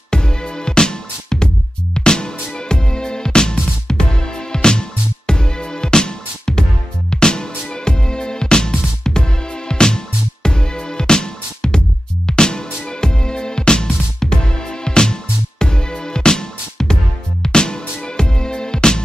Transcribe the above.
(no speech)